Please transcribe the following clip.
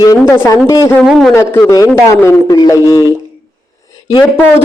எந்த சந்தேகமும் உனக்கு வேண்டாம் என் பிள்ளையே. எப்போது